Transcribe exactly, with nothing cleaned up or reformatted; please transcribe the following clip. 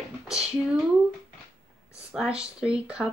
Two slash three cups.